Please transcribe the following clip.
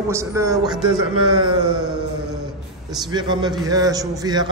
على وحده زعما السبيقه ما فيهاش وفيها.